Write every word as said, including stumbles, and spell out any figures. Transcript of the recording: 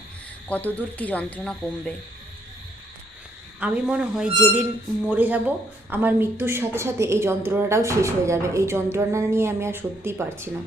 কতদূর কি যন্ত্রণা কমবে। আমি মনে হয় যেদিন মরে যাব, আমার মৃত্যুর সাথে সাথে এই যন্ত্রণাটাও শেষ হয়ে যাবে। এই যন্ত্রণা নিয়ে আমি আর সত্যিই পারছি না।